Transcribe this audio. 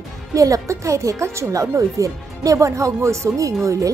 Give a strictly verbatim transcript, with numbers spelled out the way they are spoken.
liền lập tức thay thế các trưởng lão nội viện để bọn họ ngồi xuống nghỉ ngơi lấy.